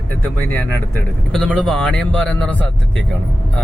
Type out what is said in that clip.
എത്തുമ്പോൾ ഇനി ഞാൻ അടുത്തെടുക്കും. ഇപ്പൊ നമ്മൾ വാണിയമ്പാറ എന്ന് പറഞ്ഞ സ്ഥലത്തെത്തിയേക്കാണ്.